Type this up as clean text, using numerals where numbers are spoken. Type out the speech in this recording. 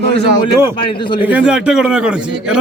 তো এখানে একটা ঘটনা ঘটেছে।